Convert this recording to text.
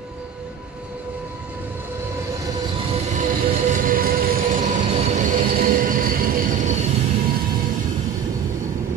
(no speech)